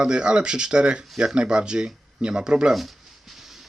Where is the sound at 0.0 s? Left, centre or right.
Centre.